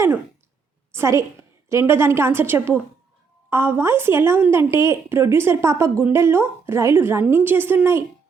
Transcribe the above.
సరే, రెండో దానికి ఆన్సర్ చెప్పు. ఆ వాయిస్ ఎలా ఉందంటే ప్రొడ్యూసర్ పాప గుండెల్లో రైలు రన్నింగ్ చేస్తున్నాయి.